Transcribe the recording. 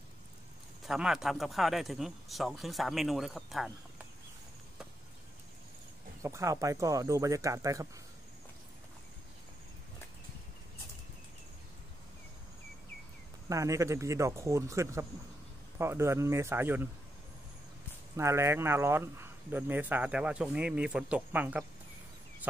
สามารถทำกับข้าวได้ถึง 2-3 เมนูเลยครับถ่าน กับข้าวไปก็ดูบรรยากาศไปครับ หน้านี้ก็จะมีดอกคูณขึ้นครับ เพราะเดือนเมษายน หน้าแล้งหน้าร้อนเดือนเมษาแต่ว่าช่วงนี้มีฝนตกมั่งครับ